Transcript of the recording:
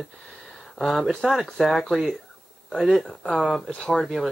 It's not exactly, it's hard to be able to